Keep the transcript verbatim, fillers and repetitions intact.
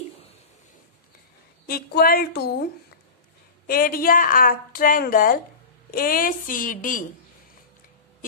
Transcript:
Equal to area of triangle A C D.